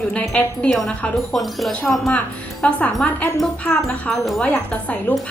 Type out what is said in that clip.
อยู่ในแอปเดียวนะคะ ทุกคนคือเราชอบมาก เราสามารถ add รูปภาพนะคะ หรือว่าอยากจะใส่รูป